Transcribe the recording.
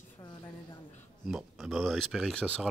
L'année dernière. Bon, eh ben, on va espérer que ça sera.